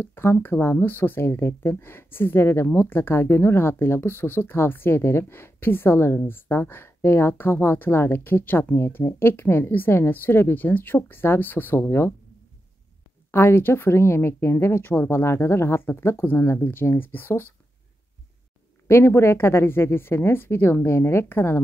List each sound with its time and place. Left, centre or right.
0.0 s speech: left
13.3 s speech: left
18.9 s speech: left